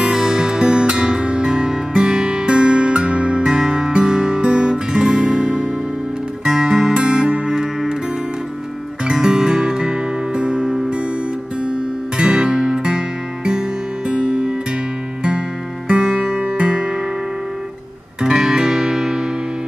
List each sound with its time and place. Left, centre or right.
0.0 s music: centre
9.0 s music: centre
12.2 s music: centre
15.9 s music: right
18.2 s music: centre